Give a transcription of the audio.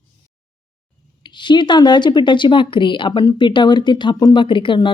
ही तांदळाच्या पिठाची भाकरी आपण पिठावरती थापून भाकरी करणार.